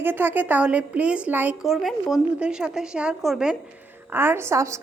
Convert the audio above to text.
থাকে তাহলে please like করবেন, বন্ধুদের সাথে শেয়ার করবেন আর সাবস্ক্রাইব।